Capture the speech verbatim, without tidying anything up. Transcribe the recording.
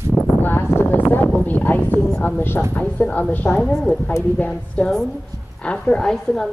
Last in the set will be Icing on the Sh- Icing on the Shiner with Heidi Van Stone. After Icing on